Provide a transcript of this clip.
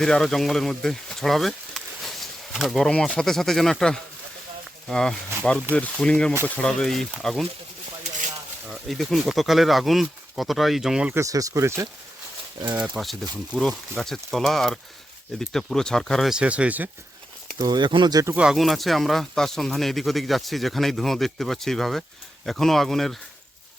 ধীরে আরও জঙ্গলের মধ্যে ছড়াবে। গরম হওয়ার সাথে সাথে যেন একটা বারুদের স্ফুলিঙ্গের মতো ছড়াবে এই আগুন। এই দেখুন গতকালের আগুন কতটা এই জঙ্গলকে শেষ করেছে। পাশে দেখুন পুরো গাছের তলা আর এদিকটা পুরো ছারখার হয়ে শেষ হয়েছে। তো এখনও যেটুকু আগুন আছে আমরা তার সন্ধানে এদিক ওদিক যাচ্ছি, যেখানেই ধোঁয়া দেখতে পাচ্ছি এইভাবে এখনও আগুনের।